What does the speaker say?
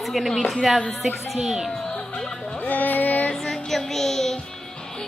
It's gonna be 2016. This is gonna be.